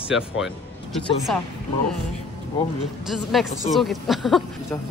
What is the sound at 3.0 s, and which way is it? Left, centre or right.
Speech, centre.